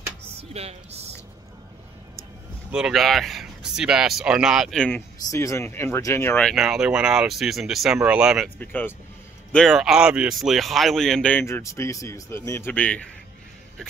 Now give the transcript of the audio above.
Sea bass. Little guy. Sea bass are not in season in Virginia right now. They went out of season December 11th because they are obviously highly endangered species that need to be